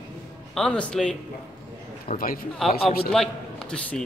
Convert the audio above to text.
Honestly, Or vice I would like to see.